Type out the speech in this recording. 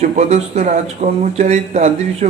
উচ্চপদস্থ রাজকর্মচারীর তাদৃশ।